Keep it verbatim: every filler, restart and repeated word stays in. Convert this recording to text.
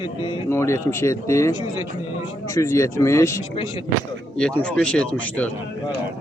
sıfır yetmiş yeddi iki yüz yetmiş iki yüz yetmiş yetmiş beş yetmiş dörd. yetmiş beş yetmiş dörd.